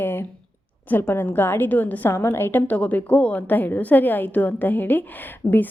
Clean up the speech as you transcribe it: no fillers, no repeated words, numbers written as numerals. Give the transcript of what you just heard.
ಸ್ವಲ್ಪ ನನ್ನ ಗಾಡಿದು ಒಂದು ಸಾಮಾನು ಐಟಮ್ ತೊಗೋಬೇಕು ಅಂತ ಹೇಳಿದ್ರು. ಸರಿ ಆಯಿತು ಅಂತ ಹೇಳಿ.